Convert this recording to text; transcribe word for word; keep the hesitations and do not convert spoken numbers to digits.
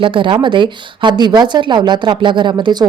आपल्या घरामध्ये हा दिवा जर लावला तर आपल्या घरामध्ये.